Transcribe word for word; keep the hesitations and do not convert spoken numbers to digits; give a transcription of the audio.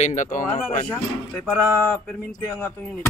Oh, Na to ang mga kuan. ana na siya. Kay para perminti ang atong unit.